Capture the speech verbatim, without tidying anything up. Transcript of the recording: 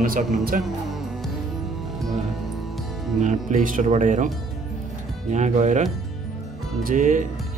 सक्नुहुन्छ। प्ले स्टोरबाट हेरौँ। यहाँ गएर जे।